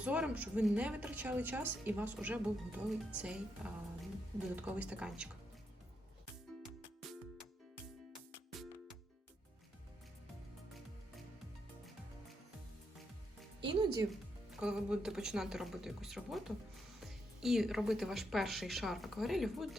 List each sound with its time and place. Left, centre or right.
0.0 s speech: centre
13.7 s speech: centre
14.6 s speech: centre